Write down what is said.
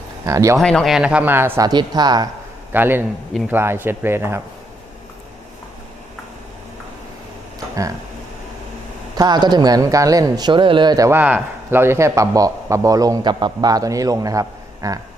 เดี๋ยวให้น้องแอนนะครับมาสาธิตท่าการเล่น incline chest press นะครับ ท่าก็จะเหมือนการเล่น shoulder เลย แต่ว่าเราจะแค่ปรับเบาะลงกับปรับบาร์ตัวนี้ลงนะครับ